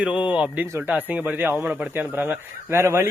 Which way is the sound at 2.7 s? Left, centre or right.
Right.